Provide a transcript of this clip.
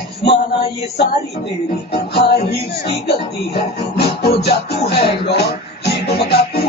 माना ये सारी तेरी हाई हील्स की गलती है, रुक तो जा तू हैंग ऑन, ये तो बता तू।